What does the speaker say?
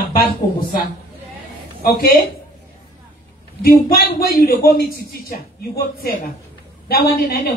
Bad kongosa. Oke? Di wan we yu de go mit yu ticha, yu go tɛl am. Da wan de na in dɛn